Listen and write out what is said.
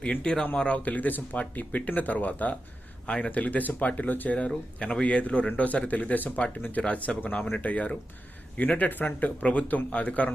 NT Ramarao Telugu Desam party పెట్టిన తర్వాత ఆయన తెలుగుదేశం పార్టీలో చేరారు. 85లో రెండోసారి తెలుగుదేశం పార్టీ నుంచి రాజ్యసభకు నామినేట్ అయ్యారు. యునైటెడ్ ఫ్రంట్ ప్రభుత్వం అధికారంలో.